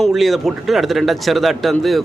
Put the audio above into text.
உள்ளி இதை போட்டுட்டு அடுத்து ரெண்டாக ചെറുതായിട്ട് வந்து.